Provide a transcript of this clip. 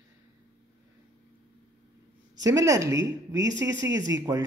Similarly, VCC is equal